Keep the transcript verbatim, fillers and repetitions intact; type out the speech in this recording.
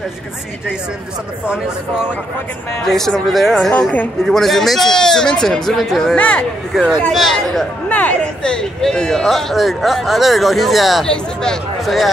As you can see, Jason just on the phone. His phone with the fucking mask. Jason over there. Okay. If you want to zoom into, zoom into him, zoom into him. Matt. You get like, Matt. Matt. There you go. Oh, there you go. Oh, there you go. He's yeah. So yeah.